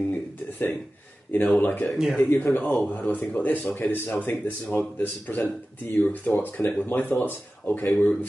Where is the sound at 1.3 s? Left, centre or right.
Left.